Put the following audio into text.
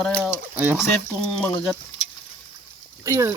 Para safe kung mangagat. Ayan.